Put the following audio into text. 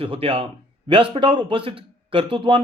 होत्या. व्यासपीठावर उपस्थित कर्तृत्ववान.